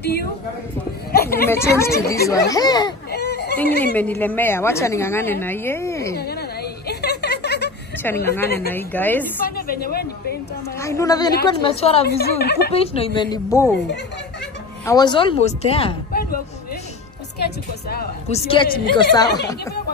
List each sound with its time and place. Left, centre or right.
1.1 s speech: left
1.5 s a woman's voice: centre
3.1 s baby cry: left
3.8 s a woman's voice: centre
6.1 s a sound: left
8.0 s a woman's voice: centre
9.6 s a woman's voice: left
10.8 s a woman's voice: centre
12.1 s a woman's voice: left
12.7 s a woman's voice: centre
14.9 s a woman's voice: centre
16.1 s a sound: left
17.8 s a woman's voice: left; by 19.7 s centre